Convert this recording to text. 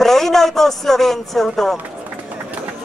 Prej naj bo Slovencev dom.